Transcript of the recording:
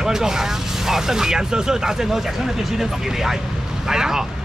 我跟你讲啊，哦，转去盐烧烧打煎好食，囥咧冰箱顶当伊厉害。来啦吼。